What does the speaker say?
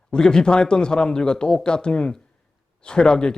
우리가 비판했던 사람들과 똑같은 쇠락의